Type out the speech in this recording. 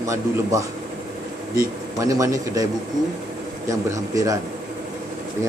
Madu Lebah di mana-mana kedai buku yang berhampiran. Dengan